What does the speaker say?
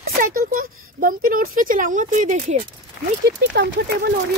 Cycle को bumpy roads पे चलाऊंगा तो ये देखिए भाई कितनी कंफर्टेबल हो रही है।